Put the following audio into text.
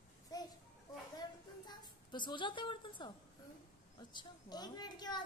फिर हो गए बर्तन साफ। बस हो जाते हैं बर्तन साफ? अच्छा, एक मिनट के बाद।